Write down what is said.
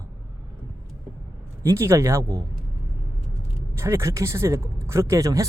인기 관리하고 차라리 그렇게 했었어야 그렇게 좀.